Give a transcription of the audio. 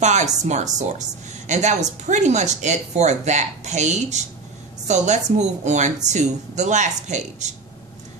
5 SmartSource. And that was pretty much it for that page. So let's move on to the last page.